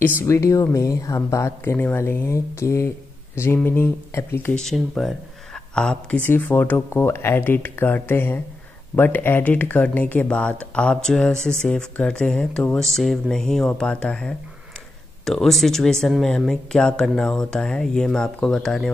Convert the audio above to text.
इस वीडियो में हम बात करने वाले हैं कि रिमिनी एप्लीकेशन पर आप किसी फ़ोटो को एडिट करते हैं, बट एडिट करने के बाद आप जो है उसे सेव करते हैं तो वो सेव नहीं हो पाता है। तो उस सिचुएशन में हमें क्या करना होता है ये मैं आपको बताने।